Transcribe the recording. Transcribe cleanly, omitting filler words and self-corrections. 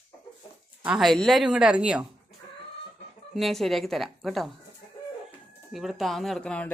ആഹാ, എല്ലാവരും ഇങ്ങോട്ട് ഇറങ്ങിയോ? ഇനി ഞാൻ ശരിയാക്കി തരാം കേട്ടോ. ഇവിടെ താന്ന് കിടക്കണോണ്ട്.